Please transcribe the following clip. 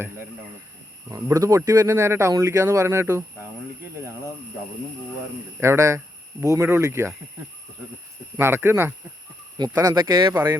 എല്ലാവരും ടൗണിൽ പോകും. ഇവിടുന്ന് പൊട്ടി വരുന്ന നേരെ ടൗണിലേക്കാന്ന് പറയണ കേട്ടു. ടൗണിലേക്കല്ല, ഞങ്ങൾ അവിടുന്ന് പോവാറുണ്ട്. എവിടെ? ഭൂമിയുടെ ഉള്ളിക്കാ നടക്കുന്ന മുത്തൻ എന്തൊക്കെ പറയണ.